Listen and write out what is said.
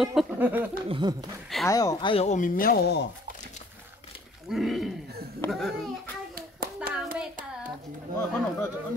Ai ồ, ai ồ, mình méo ồ.